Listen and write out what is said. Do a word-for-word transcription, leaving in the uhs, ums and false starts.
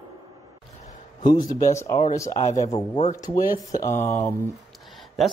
Who's the best artist I've ever worked with? Um, that's